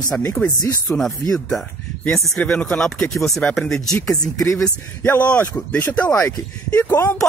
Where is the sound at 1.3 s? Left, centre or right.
Centre.